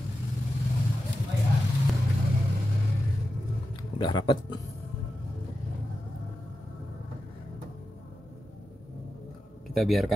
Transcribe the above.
Udah rapat. Kita biarkan.